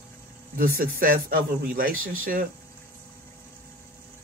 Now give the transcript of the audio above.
The success of a relationship.